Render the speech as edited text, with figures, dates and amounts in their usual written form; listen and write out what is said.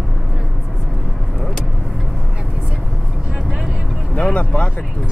360. Hã? Aqui em cima? Não, na placa que tu